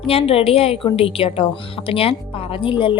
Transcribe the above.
ഞാൻ റെഡി ആയിക്കൊണ്ടിരിക്കുക കേട്ടോ. അപ്പം ഞാൻ പറഞ്ഞില്ലല്ലോ.